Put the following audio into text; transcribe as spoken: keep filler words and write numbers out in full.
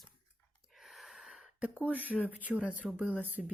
Також вчора зробила собі.